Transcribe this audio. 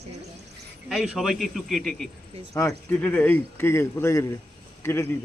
এই সবাইকে একটু কেটে কেক। হ্যাঁ, কেটে দে। এই কে কে কোথায় কেটে দে, কেটে দিই।